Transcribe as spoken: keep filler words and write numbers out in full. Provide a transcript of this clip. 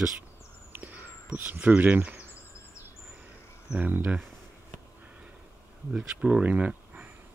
Just put some food in and uh, exploring that.